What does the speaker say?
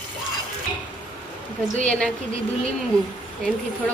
ભદુએ નાખી દીધું લીંબુ, એનાથી થોડો.